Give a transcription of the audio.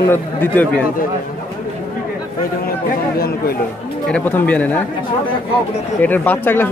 দ্বিতীয় বিয়ান। এটা প্রথম বিয়ানে না? এটার বাচ্চাগুলো।